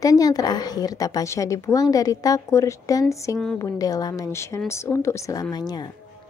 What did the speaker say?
Dan yang terakhir, Tapasya dibuang dari Thakur dan Singh Bundela Mansions untuk selamanya.